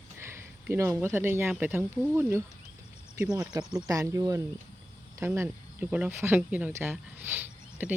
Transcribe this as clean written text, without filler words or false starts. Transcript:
พี่น้องว่าท่านได้ย่างไปทั้งพูนอยู่ พี่มอดกับลูกตาลอยวน ทั้งนั้นอยู่คนละฝั่งพี่น้องจ๋า ก็ได้